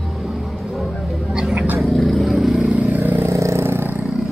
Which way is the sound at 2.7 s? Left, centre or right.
Right.